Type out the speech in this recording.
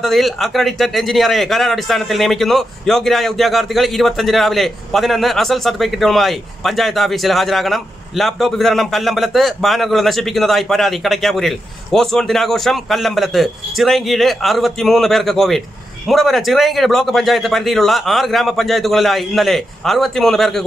പദ്ധതിയിൽ അക്രഡിറ്റഡ് എഞ്ചിനീയറെ കരാർ അടിസ്ഥാനത്തിൽ നിയമിക്കുന്നു. യോഗ്യരായ ഉദ്യോഗാർത്ഥികൾ 25 രാവിലെ 11 അസൽ സർട്ടിഫിക്കറ്റുകളുമായി പഞ്ചായത്ത് ഓഫീസിൽ ഹാജരാകണം. ലാപ്ടോപ്പ് വിതരണം കല്ലമ്പലത്ത്. ബാനറുകൾ നശിപ്പിക്കുന്നതായി പരാതി കടയ്ക്കാവൂരിൽ. ഓസോൺ ദിനാഘോഷം കല്ലമ്പലത്ത്. ചിറയൻകീഴ് 63 പേർക്ക് കോവിഡ്. മുടപുരം ചിറയൻകീഴ് ബ്ലോക്ക് പഞ്ചായത്ത് പരിധിയിലുള്ള 6 ഗ്രാമപഞ്ചായത്തുകളിലായി ഇന്നലെ 63 പേർക്ക്.